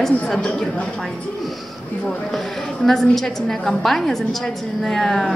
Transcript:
Разница от других компаний. Вот. У нас замечательная компания, замечательная.